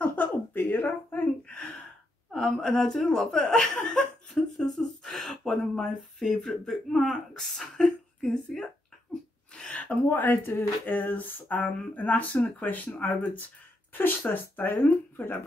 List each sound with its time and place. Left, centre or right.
0.0 s a sound: left
2.3 s speech: centre
9.7 s speech: left